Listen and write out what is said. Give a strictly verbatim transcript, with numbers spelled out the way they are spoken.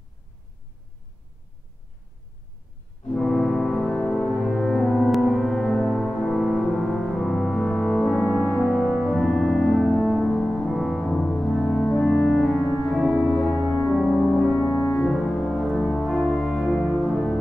(no speech)